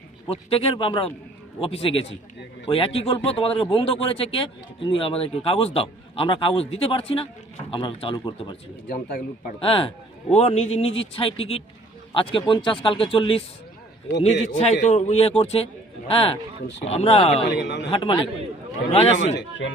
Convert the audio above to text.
প্রত্যেকের আমরা অফিসে গেছি, ওই একই গল্প, তোমাদেরকে বন্ধ করেছে কে, তুমি আমাদেরকে কাগজ দাও। আমরা কাগজ দিতে পারছি না, আমরা চালু করতে পারছি না। জনতাকে লুটপাট। হ্যাঁ, ও নিজ নিজ ইচ্ছায় টিকিট আজকে 50, কালকে 40, নিজ ইচ্ছায় তো ইয়ে করছে। হ্যাঁ, আমরা ঘাট মালিক রাজা সিং।